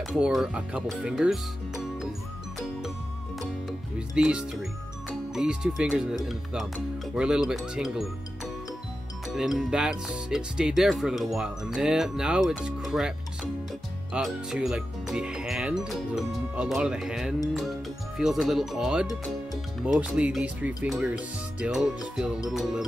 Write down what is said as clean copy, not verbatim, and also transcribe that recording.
For a couple fingers. It was these three. These two fingers and the thumb were a little bit tingly. And then it stayed there for a little while. And then now it's crept up to like the hand. So a lot of the hand feels a little odd. Mostly these three fingers still just feel a little